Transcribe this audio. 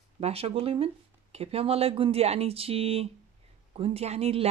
باشە گوڵی من، کێ پێم ئەڵێ گوند یەعنی چی؟ گوند یەعنی.